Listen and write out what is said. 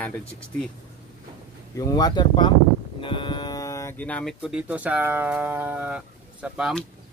160. Yung water pump na ginamit ko dito sa pump.